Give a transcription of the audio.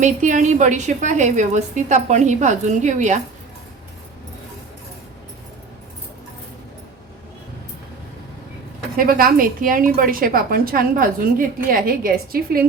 मेथी आणि बडीशेप आहे व्यवस्थित आपण ही भाजून घेऊया. हे बघा, मेथी आणि बडीशेप आपण छान भाजून घेतली आहे. गॅसची फ्लेम